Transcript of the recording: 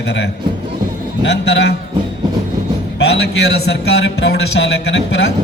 ಇದ್ದಾರೆ. ನಂತರ ಬಾಲಕಿಯರ ಸರ್ಕಾರಿ ಪ್ರೌಢಶಾಲೆ ಕನಕಪುರ.